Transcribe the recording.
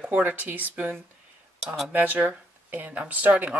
Quarter teaspoon measure, and I'm starting